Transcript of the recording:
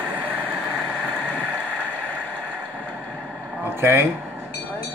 Okay.